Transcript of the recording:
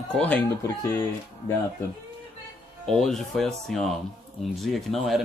Correndo, porque, gata, hoje foi assim, ó, um dia que não era.